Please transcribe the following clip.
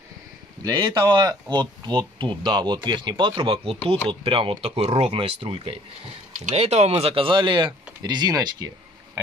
Для этого вот тут, да, вот верхний патрубок, вот тут вот прям вот такой ровной струйкой. Для этого мы заказали резиночки.